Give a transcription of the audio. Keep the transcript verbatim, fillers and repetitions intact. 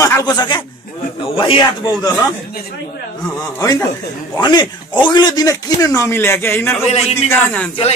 खालको छ क्या, वाहियात बहुदल होइन भने अघिल्लो दिन किन नमिल्या क्या? यिनीहरूको बुद्धि कहाँ जान्छ?